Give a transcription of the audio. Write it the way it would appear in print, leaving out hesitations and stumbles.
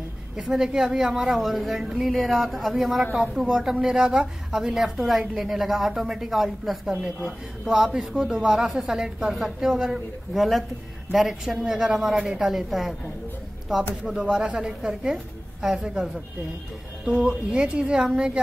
इसमें देखिए अभी हमारा हॉरिजॉन्टली ले रहा था, अभी हमारा top to bottom ले रहा था, अभी left to right लेने लगा automatic alt plus करने पे। तो आप इसको दोबारा से सेलेक्ट कर सकते हो अगर गलत डायरेक्शन में अगर हमारा डेटा लेता है तो आप इसको दोबारा सेलेक्ट करके ऐसे कर सकते हैं। तो ये चीज़ें हमने क्या।